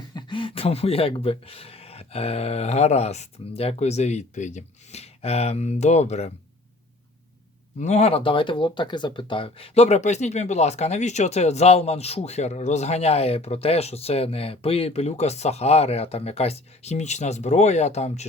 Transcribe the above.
Тому якби гаразд. Дякую за відповіді. Добре. Ну, гаразд, давайте в лоб так і запитаю. Добре, поясніть мені, будь ласка, а навіщо це Залман Шухер розганяє про те, що це не пилюка з Сахари, а там якась хімічна зброя, там, чи